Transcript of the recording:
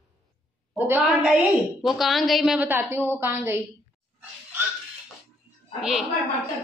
वो कहाँ गई? वो कहाँ गई मैं बताती हूँ, वो कहाँ गई। ये।